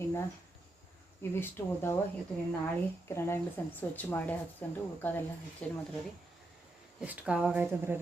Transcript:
ಇನ್ನು ಇವಿಷ್ಟು ಉಳ್ದಾವ. ಇವತ್ತು ನಾಳೆ ಕಿರಾಣಿ ಅಂಗಡಿ ಸಂತೆ ಸ್ವಚ್ಛ ಮಾಡಿ ಹಚ್ತೇನೆ ರೀ. ಉಳ್ಕಾದೆಲ್ಲ ಹಚ್ಚೇನು ಮಾತ್ರ ರೀ. ಎಷ್ಟು ಕಾವಾಗಾಯ್ತಂದ್ರೆ.